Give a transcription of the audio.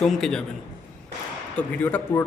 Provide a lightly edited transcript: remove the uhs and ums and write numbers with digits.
চমকে যাবেন। তো ভিডিওটা পুরো।